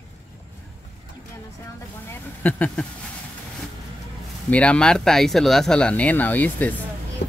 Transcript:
Ya no sé dónde ponerlo. Mira, Marta, ahí se lo das a la nena, ¿oíste?